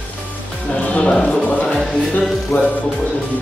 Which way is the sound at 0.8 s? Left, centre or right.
Left.